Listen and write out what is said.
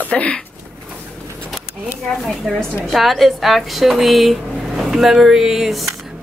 There. I need to grab the rest of my That is actually Memory's.